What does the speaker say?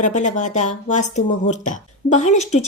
ಪ್ರಬಲವಾದ ವಾಸ್ತು ಮುಹೂರ್ತ. ಬಹಳಷ್ಟು.